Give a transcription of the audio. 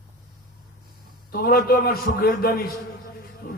তোমরা তো আমার সুখের জানিস।